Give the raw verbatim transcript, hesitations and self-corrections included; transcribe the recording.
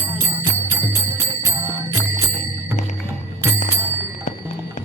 (no speech)